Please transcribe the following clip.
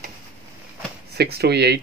6 to 8.